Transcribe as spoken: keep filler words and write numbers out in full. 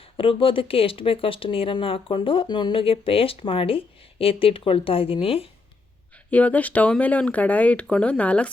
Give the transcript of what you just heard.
ರುಬ್ಬೋದಕ್ಕೆ ಎಷ್ಟು ಬೇಕೋ ಅಷ್ಟು ನೀರನ್ನು ಹಾಕ್ಕೊಂಡು ನುಣ್ಣಗೆ ಪೇಸ್ಟ್ ಮಾಡಿ ಎತ್ತಿಟ್ಕೊಳ್ತಾ ಇದ್ದೀನಿ. ಇವಾಗ ಸ್ಟವ್ ಮೇಲೆ ಒಂದು ಕಡಾಯಿ ಇಟ್ಕೊಂಡು ನಾಲ್ಕು.